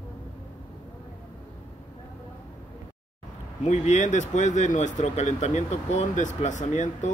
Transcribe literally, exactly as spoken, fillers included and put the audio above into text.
Muy bien, después de nuestro calentamiento con desplazamiento.